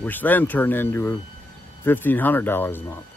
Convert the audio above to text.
which then turned into $1,500 a month.